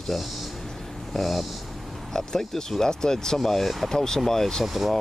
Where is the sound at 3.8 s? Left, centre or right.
Centre.